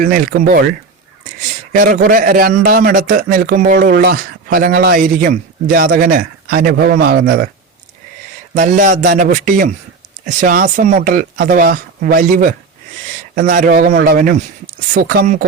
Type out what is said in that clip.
നിൽക്കുമ്പോൾ ഏറെക്കുറെ രണ്ടാമിടത്ത് നിൽക്കുമ്പോഴുള്ള ഫലങ്ങളായിരിക്കും ജാതകന് അനുഭവമാകുന്നത്. നല്ല ധനപുഷ്ടിയും ശ്വാസം മുട്ടൽ അഥവാ വലിവ് എന്ന രോഗമുള്ളവനും സുഖം.